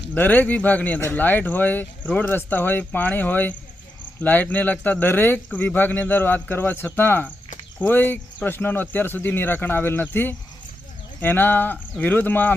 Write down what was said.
દરેક વિભાગની અંદર લાઇટ હોય, રોડ રસ્તા હોય, પાણી હોય, લાઇટને લગતા દરેક વિભાગની અંદર વાત કરવા છતાં કોઈ પ્રશ્નનું અત્યાર સુધી નિરાકરણ આવેલ નથી. એના વિરુદ્ધમાં.